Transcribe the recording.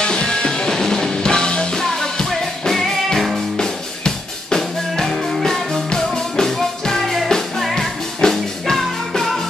Robert's got a quick hand. Look around the room, he won't tell you his plan. He's gonna roll.